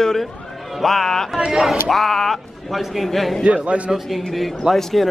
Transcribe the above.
Building. Why? Why? Light skin gang. Yeah, light skin. No skin, you dig? Light skin.